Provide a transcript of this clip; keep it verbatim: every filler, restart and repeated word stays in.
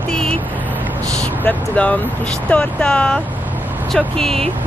Nem tudom, kis torta, csoki.